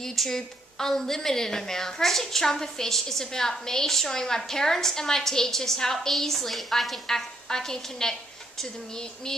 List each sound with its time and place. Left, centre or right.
0.0 s a woman's voice: centre